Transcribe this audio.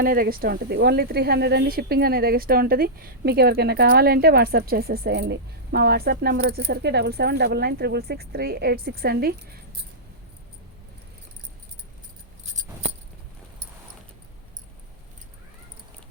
అనేది ఎక్స్ట్రా ఉంటుంది. ఓన్లీ 300 అండి. షిప్పింగ్ అనేది ఎక్స్ట్రా ఉంటుంది. మీకు ఎవరికైనా కావాలంటే వాట్సాప్ చేసేసేయండి. మా వాట్సాప్ నెంబర్ వచ్చేసరికి 7799666386 అండి.